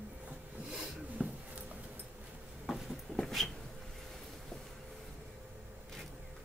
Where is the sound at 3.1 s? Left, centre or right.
Centre.